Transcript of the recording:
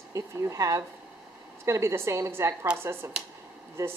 If you have, it's going to be the same exact process of this.